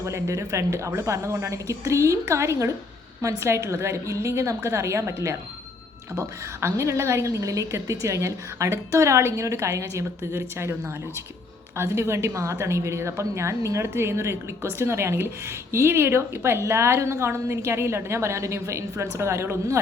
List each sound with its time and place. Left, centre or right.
0.0 s a woman's voice: right
11.8 s a woman's voice: right